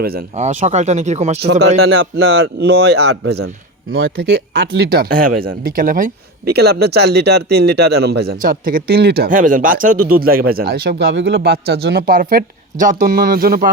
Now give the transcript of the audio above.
ভাইজান। সকালটা নাকি কিরকম আসতেছে ভাই? সকাল টানে আপনার 9-8 ভাইজান। 9 থেকে 8 লিটার। হ্যাঁ ভাইজান। বিকালে ভাই? বিকেলে আপনার 4 লিটার 3 লিটার এরম ভাইজান। 4 থেকে 3 লিটার। হ্যাঁ ভাইজান, বাচ্চারও তো দুধ লাগে ভাইজান। আর এইসব গাভীগুলো বাচ্চার জন্য পারফেক্ট, জাত উন্নয়নের জন্য।